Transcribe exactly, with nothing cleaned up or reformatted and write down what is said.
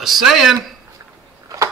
Just saying.